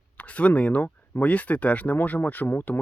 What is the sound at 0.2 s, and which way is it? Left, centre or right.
Speech, left.